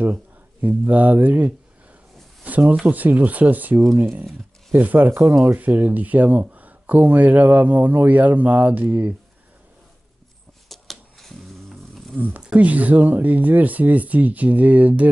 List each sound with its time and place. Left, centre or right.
0.0 s speech: right
4.0 s speech: right
10.7 s a sound: centre
12.2 s speech: right